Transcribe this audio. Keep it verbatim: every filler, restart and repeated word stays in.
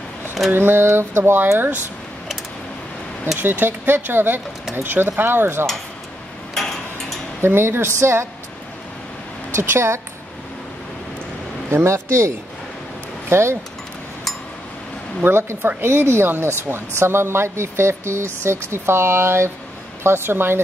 So remove the wires. Make sure you take a picture of it. Make sure the power's off. The meter's set to check M F D. Okay. We're looking for eighty on this one. Some of them might be fifty, sixty-five, plus or minus.